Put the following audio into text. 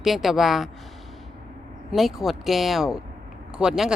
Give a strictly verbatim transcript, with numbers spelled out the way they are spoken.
เพียงแต่ว่า ในขวดแก้ว ขวดหยังก็